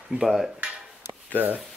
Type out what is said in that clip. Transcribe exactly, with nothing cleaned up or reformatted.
But the